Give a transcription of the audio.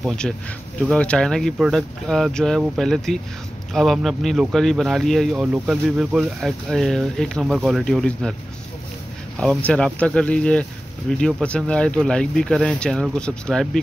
पहुँचे, क्योंकि चाइना की प्रोडक्ट जो है वो पहले थी, अब हमने अपनी लोकल ही बना ली है और लोकल भी बिल्कुल एक number quality original. अब हमसे राब्ता कर लीजिए। वीडियो पसंद आए तो लाइक भी करें, चैनल को सब्सक्राइब भी।